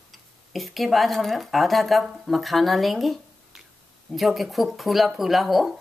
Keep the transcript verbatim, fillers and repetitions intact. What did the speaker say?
इसके बाद हम आधा कप मखाना लेंगे जो कि खूब फूला फूला हो।